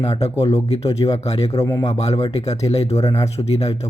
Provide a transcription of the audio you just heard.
નાટકો, લોકગીતો જેવા કાર્યક્રમોમાં બાલવાટિકાથી લઈ ધોરણ 8 સુધીના.